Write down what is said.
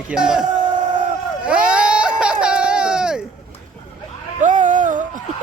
দেখি আমরা। এই!